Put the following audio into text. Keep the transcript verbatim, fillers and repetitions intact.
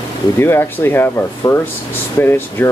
We do actually have our first spinach germination.